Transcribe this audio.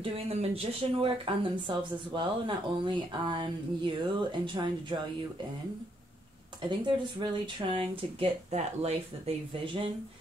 Doing the magician work on themselves as well, not only on you and trying to draw you in. I think they're just really trying to get that life that they vision.